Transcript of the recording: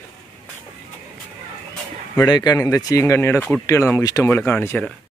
ഇവിടേക്കാണ് இந்த ചീങ്കണ്ണിയുടെ കുട്ടികൾ നമുക്ക് ഇഷ്ടം പോലെ കാണിച്ചു തരാം.